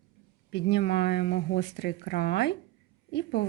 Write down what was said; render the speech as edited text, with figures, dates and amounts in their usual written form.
Піднімаємо гострий край і